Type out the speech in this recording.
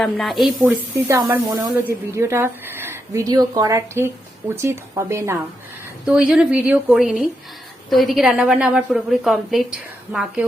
না। এই পরিস্থিতিতে আমার মনে হলো যে ভিডিও করা ঠিক উচিত হবে না, তো ওই জন্য ভিডিও করিনি। তো এইদিকে রান্নাবান্না আমার পুরোপুরি কমপ্লিট। মাকেও।